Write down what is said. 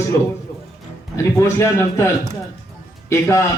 पोहोचलो आणि पोहोचल्यानंतर एका.